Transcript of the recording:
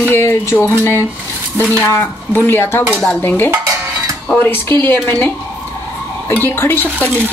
ये जो हमने धनिया भून लिया था वो डाल देंगे। और इसके लिए मैंने ये खड़ी शक्कर मिलती।